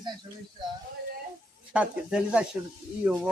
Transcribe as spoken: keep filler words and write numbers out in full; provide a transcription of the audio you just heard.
সাত কেজি তাহলে চারশো ই হবো।